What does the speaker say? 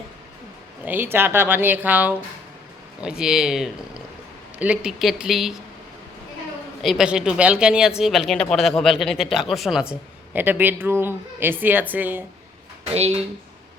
এই চাটা বানিয়ে খাও। ওই যে ইলেকট্রিক কেটলি। এই পাশে একটু ব্যালকানি আছে, ব্যালকানিটা পরে দেখো, ব্যালকানিতে একটু আকর্ষণ আছে। এটা বেডরুম, এসি আছে। এই।